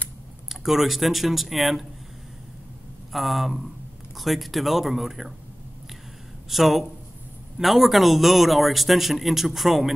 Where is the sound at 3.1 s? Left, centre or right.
Centre.